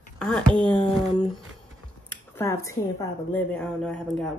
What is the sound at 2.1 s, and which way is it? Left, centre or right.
Speech, centre.